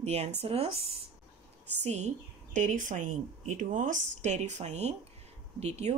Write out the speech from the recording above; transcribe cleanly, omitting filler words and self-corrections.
The answer is C. Terrifying. It was terrifying. Did you